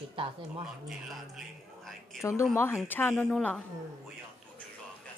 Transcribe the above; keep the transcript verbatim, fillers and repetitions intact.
Trong tu mó hàng cha nó nó là.